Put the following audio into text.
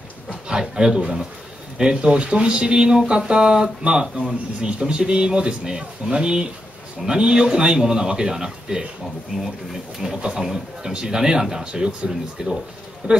はい、ありがとうございます。人見知りの方、まあ、別に人見知りもですね、そんなに良くないものなわけではなくて、まあ、僕も堀田さんも人見知りだねなんて話をよくするんですけど、やっぱり。